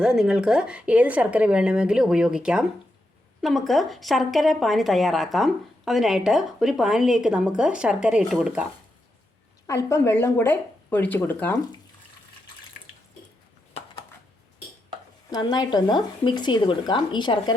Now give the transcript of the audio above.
നിങ്ങൾക്ക് ഏത് ശർക്കര വേണമെങ്കിലും ഉപയോഗിക്കാം. നമുക്ക് ശർക്കര പാനി തയ്യാറാക്കാം. അതിനായിട്ട് ഒരു പാനിലേക്ക് നമുക്ക് ശർക്കര ഇട്ട് കൊടുക്കാം. അല്പം വെള്ളം കൂടെ ഒഴിച്ചു കൊടുക്കാം. നന്നായിട്ടൊന്ന് മിക്സ് ചെയ്ത് കൊടുക്കാം. ഈ ശർക്കര